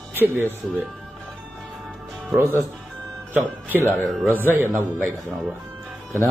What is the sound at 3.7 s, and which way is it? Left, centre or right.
Speech, left.